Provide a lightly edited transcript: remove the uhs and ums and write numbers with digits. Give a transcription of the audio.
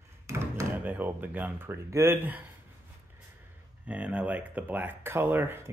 Yeah, they hold the gun pretty good. And I like the black color.